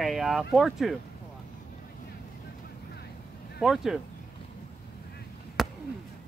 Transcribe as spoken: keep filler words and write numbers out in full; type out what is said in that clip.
Okay, uh, four two. Four two.